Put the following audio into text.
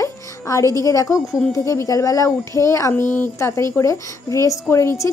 আর এদিকে দেখো ঘুম থেকে বিকালবেলা উঠে আমি তাড়াতাড়ি করে ড্রেস করে নিচ্ছি।